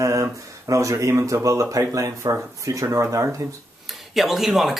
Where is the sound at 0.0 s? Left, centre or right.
Right.